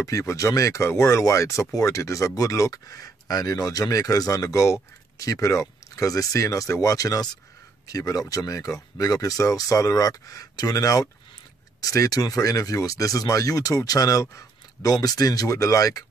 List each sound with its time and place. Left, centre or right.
0.0 s speech: left